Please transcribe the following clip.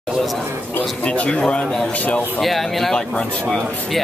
Did you run yourself? Yeah, I mean, you like run sweeps? Yeah.